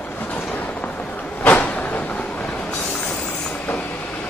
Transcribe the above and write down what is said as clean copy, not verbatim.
(no speech)